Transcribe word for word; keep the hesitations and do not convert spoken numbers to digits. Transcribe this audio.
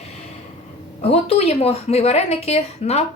Готуємо ми вареники на